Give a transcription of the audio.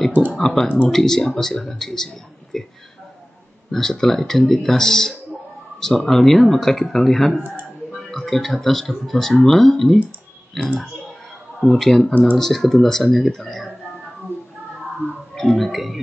Ibu apa mau diisi apa, silahkan diisi ya. Oke. Nah, setelah identitas soalnya maka kita lihat, oke, data sudah betul semua ini ya. Kemudian analisis ketuntasannya kita lihat. Oke.